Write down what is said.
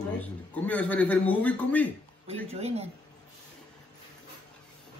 Kom hier, is vir die movie, kom hier. Will you join in?